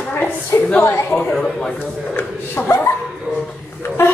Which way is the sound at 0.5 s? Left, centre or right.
Left.